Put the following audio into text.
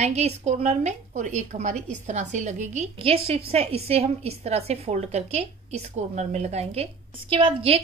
आएंगे इस कॉर्नर में और एक हमारी इस तरह से लगेगी। ये स्ट्रिप्स है, इसे हम इस तरह से फोल्ड करके इस कॉर्नर में लगाएंगे। इसके बाद ये